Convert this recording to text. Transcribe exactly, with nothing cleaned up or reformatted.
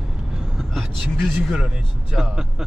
아, 징글징글하네 진짜.